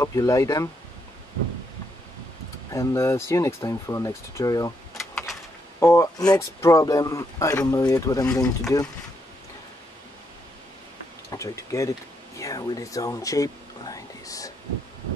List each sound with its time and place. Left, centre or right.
0.0 s speech: centre
2.7 s speech: centre
5.1 s a sound: centre
5.8 s speech: centre
11.2 s speech: centre